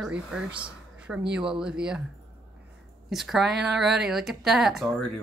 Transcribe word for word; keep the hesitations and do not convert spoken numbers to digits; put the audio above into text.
Reapers from you, Olivia. He's crying already. Look at that. It's already.